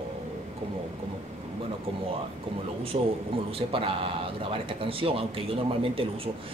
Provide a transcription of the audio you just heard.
Como lo usé para grabar esta canción, aunque yo normalmente lo uso.